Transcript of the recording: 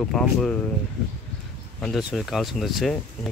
பாம்பு வந்து சொல்லி கால்ஸ் வந்துச்சு.